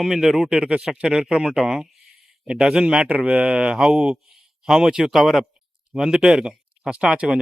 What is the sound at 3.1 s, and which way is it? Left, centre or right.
Speech, right.